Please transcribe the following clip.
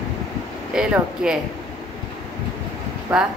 ഏ ലോക്കിയേ, വാ.